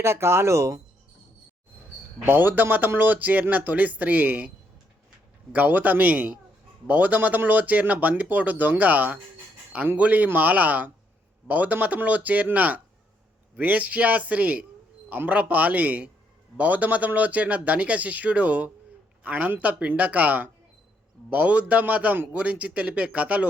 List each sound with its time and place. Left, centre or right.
0.0 s speech: right
2.2 s speech: right